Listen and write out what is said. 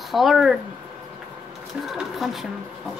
Hard. I'm just gonna punch him. Oh.